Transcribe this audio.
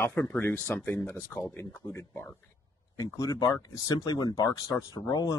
Often produce something that is called included bark. Included bark is simply when bark starts to roll and